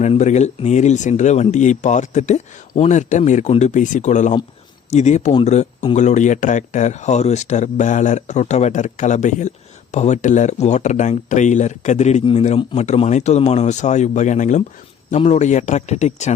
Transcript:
நண்பர்கள் நேரில் சென்று வண்டியை பார்த்துட்டு ஓனர்கிட்ட மேற்கொண்டு பேசிக்கொள்ளலாம். இதே போன்று உங்களுடைய tractor, harvester, baler, rotavator, கலப்பைகள், power tiller, water tank, trailer, கதிரடி மிந்திரம் மற்றும் அனைத்து விதமான விவசாய உபகரணங்களும் நம்மளுடைய டிராக்டர்டெக்.